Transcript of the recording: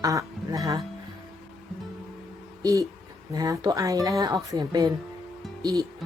อะนะคะ อีนะคะตัว i นะคะออกเสียงเป็น อี